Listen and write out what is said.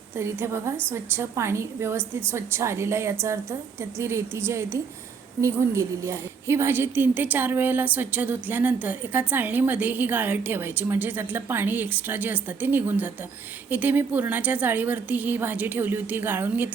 तर इथे बघा, स्वच्छ पाणी व्यवस्थित स्वच्छ आलेलं आहे, याचा अर्थ त्यातली रेती जी आहे ती निघून गेलेली आहे. ही भाजी 3 ते 4 वेळेला स्वच्छ धुतल्यानंतर एका चाळणीमध्ये ही गाळत ठेवायची, म्हणजे त्यातलं पाणी एक्स्ट्रा जे असतं ते निघून जातं. इथे मी पुरणाच्या जाळीवरती ही भाजी ठेवली होती, गाळून घेतली.